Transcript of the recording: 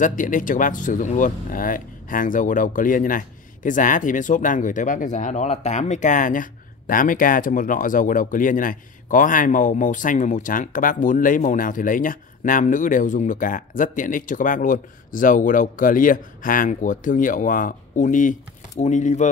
Rất tiện ích cho các bác sử dụng luôn. Đấy, hàng dầu gội đầu Clear như này. Cái giá thì bên shop đang gửi tới bác cái giá đó là 80k nhá. 80k cho một lọ dầu gội đầu Clear như này. Có hai màu, màu xanh và màu trắng. Các bác muốn lấy màu nào thì lấy nhá. Nam nữ đều dùng được cả, rất tiện ích cho các bác luôn. Dầu gội đầu Clear, hàng của thương hiệu Unilever.